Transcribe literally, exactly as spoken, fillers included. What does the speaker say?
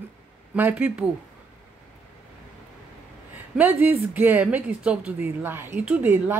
My people, make dis girl make e stop to dey lie. E too dey lie.